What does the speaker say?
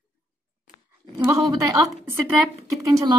وۄنۍ ہاوو بہٕ تۄہہِ اَتھ سٹریپ کِتھ کٔنۍ چھِ۔